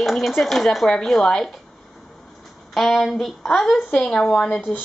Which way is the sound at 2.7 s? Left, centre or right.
Centre.